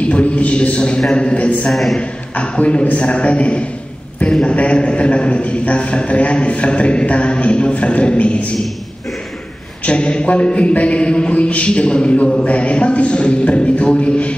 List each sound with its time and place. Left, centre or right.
0.0 s a man's voice: left
1.7 s a man's voice: centre
2.0 s a man's voice: left
9.8 s a man's voice: left